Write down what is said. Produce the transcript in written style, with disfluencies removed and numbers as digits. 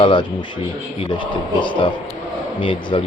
Musi ileś tych wystaw mieć.